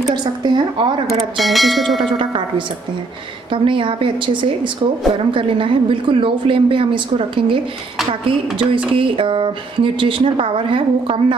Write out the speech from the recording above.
कर सकते हैं और अगर आप चाहें तो इसको छोटा छोटा काट भी सकते हैं। तो हमने यहाँ पे अच्छे से इसको गर्म कर लेना है। बिल्कुल लो फ्लेम पे हम इसको रखेंगे ताकि जो इसकी न्यूट्रिशनल पावर है वो कम ना।